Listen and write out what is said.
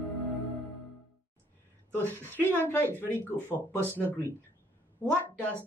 So Sri Yantra is very good for personal greed. What does